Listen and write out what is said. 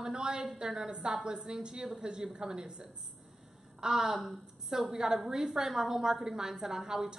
Annoyed, they're going to stop listening to you because you become a nuisance. So we got to reframe our whole marketing mindset on how we